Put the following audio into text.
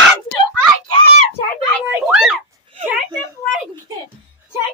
I can't! Check the blanket. Check the blanket. Check.